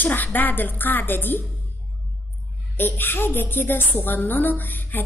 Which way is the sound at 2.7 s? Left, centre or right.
Left.